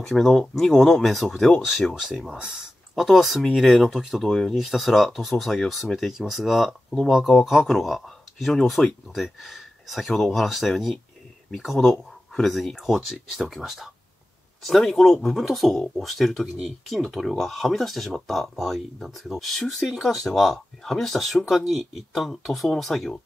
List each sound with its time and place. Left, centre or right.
0.0 s speech: centre
2.3 s speech: centre
2.9 s speech: centre